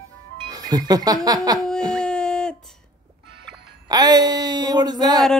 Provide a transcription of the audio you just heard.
Do it. Hey, what is that?